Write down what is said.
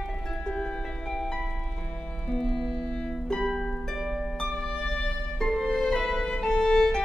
(no speech)